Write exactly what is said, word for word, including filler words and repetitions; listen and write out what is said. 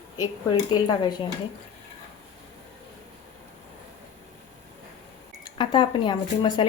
एक पळी तेल टाकायचे आहे. आता आपण यामध्ये मसाले.